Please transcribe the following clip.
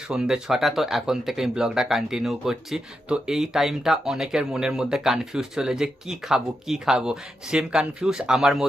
সন্ধ্যে 6টা, তো এখন থেকে আমি ব্লগটা কন্টিনিউ করছি। তো এই টাইমটা অনেকের মনের মধ্যে কনফিউজ চলে যে কি খাবো কি খাবো, সেম কনফিউজ আমার মধ্যে।